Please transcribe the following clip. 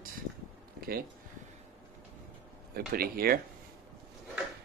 Okay, we put it here.